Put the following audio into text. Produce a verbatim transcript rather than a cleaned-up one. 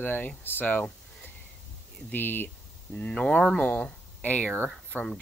Today. So the normal air from